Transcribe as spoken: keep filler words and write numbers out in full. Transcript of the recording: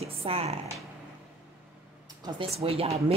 Side. 'Cause that's where y'all met.